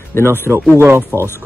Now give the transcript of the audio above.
Del nostro Ugo Fosco.